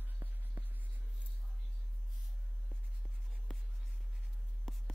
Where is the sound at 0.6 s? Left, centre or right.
Right.